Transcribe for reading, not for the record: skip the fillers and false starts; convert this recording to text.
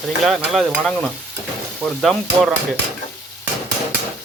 சரிங்களா? நல்லா அது வணங்கணும். ஒரு தம் போடுறோம் அப்படியே.